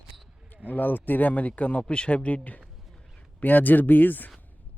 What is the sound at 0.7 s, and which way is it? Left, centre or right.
Speech, left.